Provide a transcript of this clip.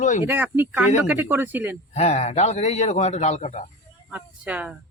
এটা আপনি কাণ্ড কেটে করেছিলেন? হ্যাঁ, ডাল কেটে, এই যেরকম একটা ডাল কাটা। আচ্ছা।